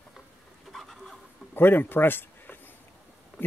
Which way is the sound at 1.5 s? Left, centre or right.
Left.